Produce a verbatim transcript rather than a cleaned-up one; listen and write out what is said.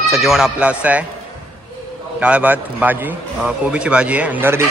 आजचं जेवण आपलं असं आहे, डाळ भात, भाजी, अं, कोबीची भाजी आहे आणि दर दिवशी.